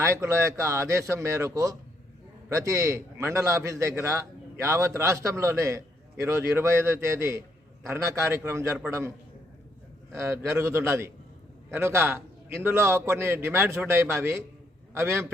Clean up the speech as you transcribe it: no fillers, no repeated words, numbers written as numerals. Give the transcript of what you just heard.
నాయకుల యొక్క ఆదేశం మేరకు ప్రతి మండల ఆఫీస్ దగ్గర యావత్ రాష్ట్రంలోనే ఈరోజు 25వ తేదీ ధర్నా కార్యక్రమం జరపడం జరుగుతున్నది. కనుక ఇందులో కొన్ని డిమాండ్స్ ఉన్నాయి మావి. అవేం.